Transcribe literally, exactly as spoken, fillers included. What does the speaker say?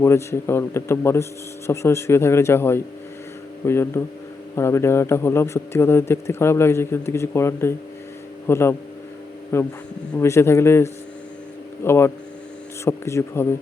বলেছে, কারণ একটা মানুষ সবসময় শুয়ে থাকলে যা হয়, ওই জন্য। আর আমি ন্যাড়াটা হলাম, সত্যি কথা দেখতে খারাপ লাগছে, কিন্তু কিছু করার নেই, হলাম। বেঁচে থাকলে আবার সব কিছু হবে।